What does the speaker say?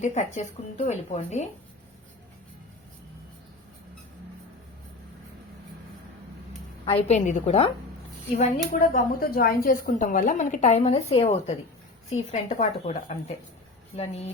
Cut చేసుకుంటూ వెళ్ళిపోండి. అయిపోయింది ఇది కూడా. ఇవన్నీ కూడా గమ్ముతో జాయిన్ చేసుకుంటాం వల్ల మనకి టైం అనేది సేవ్ అవుతుంది. ఫ్రంట్ పార్ట్ కూడా అంతే, ఇలా.